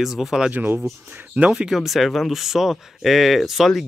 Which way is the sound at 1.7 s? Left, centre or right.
Centre.